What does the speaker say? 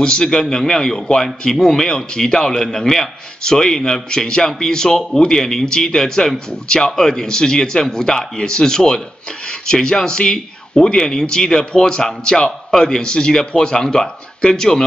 是跟能量有关，题目没有提到了能量，所以呢，选项 B 说5.0 G 的振幅较2.4 G 的振幅大也是错的。选项 C 5.0 G 的波长较2.4 G 的波长短，根据我们。